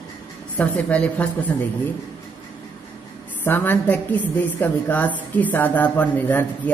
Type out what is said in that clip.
सबसे पहले first question देखिए, सामान्यतः किस देश का विकास किस आधार पर निर्धारित किया